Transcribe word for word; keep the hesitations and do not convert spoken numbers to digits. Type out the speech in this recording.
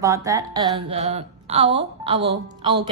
About that, and uh, I will, I will, I will get.